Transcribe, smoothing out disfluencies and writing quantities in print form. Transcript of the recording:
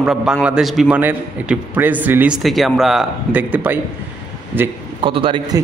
আমরা বাংলাদেশ বিমানের একটি প্রেস রিলিজ থেকে আমরা দেখতে পাই যে কত তারিখ থেকে।